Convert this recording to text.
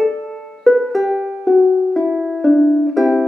(no speech)